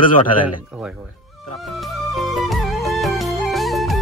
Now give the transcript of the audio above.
गरज वाटायला लागली. होय होय.